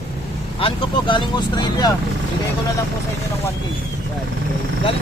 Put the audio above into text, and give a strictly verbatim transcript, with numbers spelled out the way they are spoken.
Anko po, galing Australia. Bigay ko na lang po sa inyo ng one K. Galing